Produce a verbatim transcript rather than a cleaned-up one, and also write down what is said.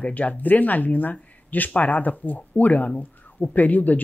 De adrenalina disparada por Urano. O período é de